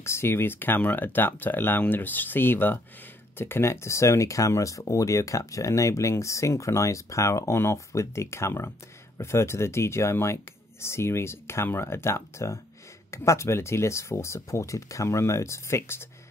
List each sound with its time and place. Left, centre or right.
0.0 s speech: left